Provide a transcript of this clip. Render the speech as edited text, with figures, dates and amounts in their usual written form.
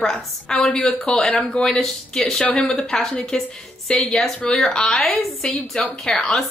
Breaths. I want to be with Cole and I'm going to show him with a passionate kiss. Say yes, roll your eyes. Say you don't care. Honestly,